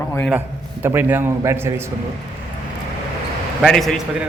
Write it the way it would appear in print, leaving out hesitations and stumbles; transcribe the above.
ஓகேங்களா? மற்றபடி இந்த தான் உங்களுக்கு பேட்டரி சர்வீஸ் வந்து. பேட்டரி சர்வீஸ் பார்த்தீங்கன்னா.